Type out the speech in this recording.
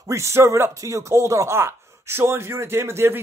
We serve it up to you cold or hot. Sean's View Entertainment every